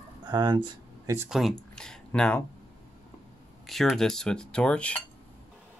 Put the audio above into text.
And it's clean. Now cure this with a torch.